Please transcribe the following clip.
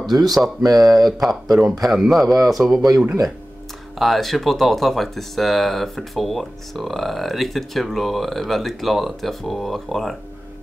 Du satt med ett papper och en penna. Alltså, vad gjorde ni? Jag skrev på ett avtal faktiskt för 2 år. Så riktigt kul och väldigt glad att jag får vara kvar här.